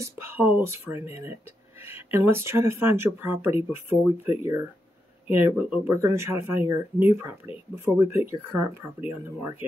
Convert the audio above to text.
Just pause for a minute and let's try to find your property before we put your, you know, we're going to try to find your new property before we put your current property on the market.